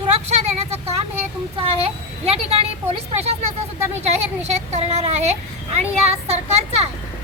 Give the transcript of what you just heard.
सुरक्षा देण्याचं काम हे तुमचं आहे. या ठिकाणी पोलीस प्रशासनाचा सुद्धा मी जाहीर निषेध करणार आहे आणि या सरकारचा.